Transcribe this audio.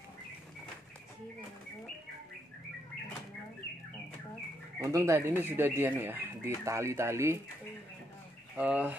Untung tadi ini sudah di anu ya, di tali-tali.